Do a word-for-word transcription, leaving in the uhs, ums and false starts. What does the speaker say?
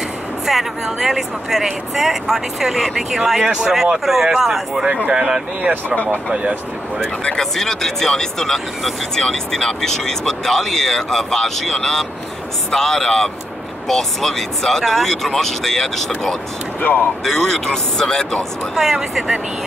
Fenomenalno, jeli smo perece, oni su jeli neki light Nije burek, sramota jesti burek, Ena, nije sramota jesti burek. Neka svi nutricionisti, nutricionisti napišu ispod da li je a, važi ona stara poslovica da, Da. ujutru možeš da jedeš šta god. Da. Da je ujutru sve dozvoljeno. Pa ja mislim da nije.